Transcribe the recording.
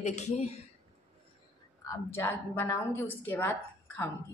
देखिए अब जा बनाऊंगी, उसके बाद खाऊंगी।